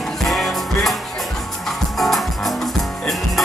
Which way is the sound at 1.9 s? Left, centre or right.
Centre.